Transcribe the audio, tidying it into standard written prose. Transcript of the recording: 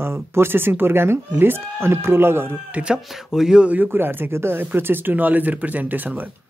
Processing programming, Lisp अनि प्रोलगहरू, ठिक छ। हो, यो कुराहरू चाहिँ के हो त? Approaches to knowledge representation भयो।